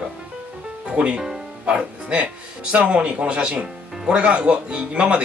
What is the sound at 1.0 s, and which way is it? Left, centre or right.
Speech, right.